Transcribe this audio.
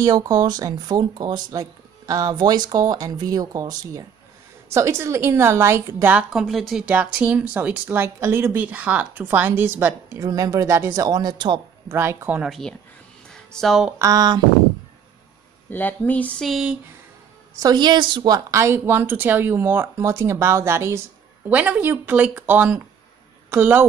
Video calls and phone calls, like voice call and video calls here. So it's in a like dark, completely dark theme, so it's like a little bit hard to find this, but remember that is on the top right corner here. So let me see. So here's what I want to tell you more thing about that is, whenever you click on close.